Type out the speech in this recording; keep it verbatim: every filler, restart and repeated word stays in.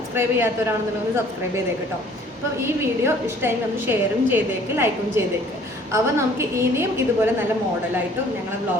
Subscribe ചെയ്യാത്തവരാണെന്നുണ്ടെങ്കിൽ subscribe ചെയ്തേക്ക് കേട്ടോ. അപ്പം ഈ വീഡിയോ ഇഷ്ടമായി ഒന്ന് ഷെയറും ചെയ്തേക്ക്, ലൈക്കും ചെയ്തേക്ക്. അപ്പോൾ നമുക്ക് ഇനിയും ഇതുപോലെ നല്ല മോഡലായിട്ടും ഞങ്ങളെ വ്ളോഗ്.